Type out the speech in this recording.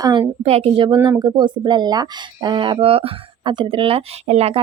Packing ജോബൊന്നും നമുക്ക് possible അല്ല. അപ്പോൾ അത്തരത്തിലുള്ള എല്ലാ.